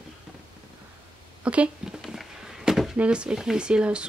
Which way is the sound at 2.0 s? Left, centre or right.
Centre.